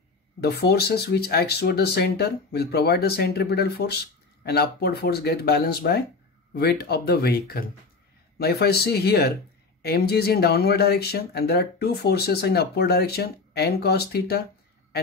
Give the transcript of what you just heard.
The forces which act toward the center will provide the centripetal force, and upward force gets balanced by weight of the vehicle. Now if I see here, mg is in downward direction and there are two forces in upward direction, n cos theta and